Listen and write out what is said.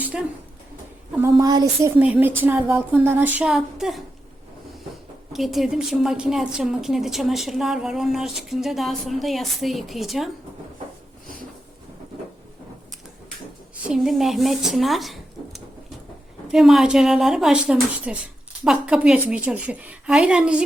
Ama maalesef Mehmet Çınar balkondan aşağı attı. Getirdim. Şimdi makine atacağım. Makinede çamaşırlar var. Onlar çıkınca daha sonra da yastığı yıkayacağım. Şimdi Mehmet Çınar ve maceraları başlamıştır. Bak, kapıyı açmaya çalışıyor. Hayır anneciğim.